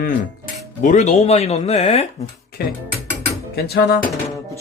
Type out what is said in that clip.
물을 너무 많이 넣었네. 오케이. 괜찮아.